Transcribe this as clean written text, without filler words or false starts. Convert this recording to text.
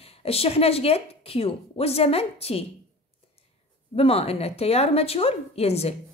الشحنة ايش قد؟ Q، والزمن T. بما أن التيار مجهول ينزل.